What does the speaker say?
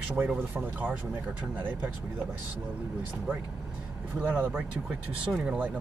Extra weight over the front of the car as we make our turn that apex. We do that by slowly releasing the brake. If we let out the brake too quick too soon, you're going to lighten up.